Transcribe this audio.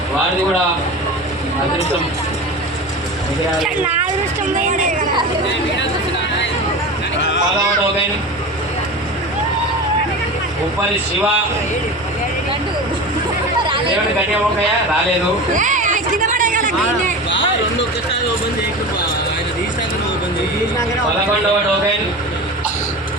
వారిది కూడా అదృష్టం. నా అదృష్టం పోయింది. 10వ టోకెన్ ఉప్పరి శివ. దేవుని గట్టిగా మొక్కయ్య, రాలేదు. కింద పడేయగల. రెండు ఒక్కసారి ఓపెన్ చేయకు, ఆయన తీసాక ఓపెన్ చేయి. 11వ టోకెన్.